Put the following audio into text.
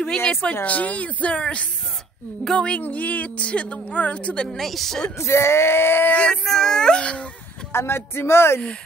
Doing it for Jesus. Going ye to the world, to the nations. You know? Amadimoni.